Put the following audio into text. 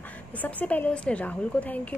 तो सबसे पहले उसने राहुल को thank you.